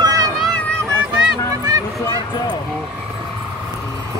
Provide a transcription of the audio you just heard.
06 Sukoharjo.